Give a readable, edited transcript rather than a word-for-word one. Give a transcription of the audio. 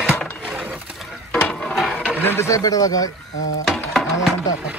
ఇది ఎంతసేపు పెట్టదాకా? అరగంట.